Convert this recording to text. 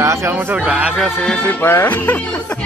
Gracias, muchas gracias, sí, pues.